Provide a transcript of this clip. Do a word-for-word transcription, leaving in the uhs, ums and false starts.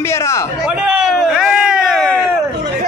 நம்பியாரா?